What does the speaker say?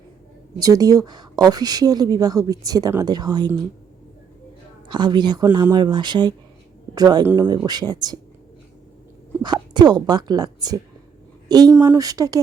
যদিও অফিসিয়ালি বিবাহ বিচ্ছেদ আমাদের হয়নি। আবির এখন আমার বাসায় ড্রয়িং রুমে বসে আছে। ভাবতে অবাক লাগছে, এই মানুষটাকে।